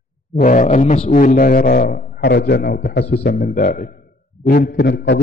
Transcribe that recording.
والمسؤول لا يرى حرجا أو تحسسا من ذلك. ويمكن القضية.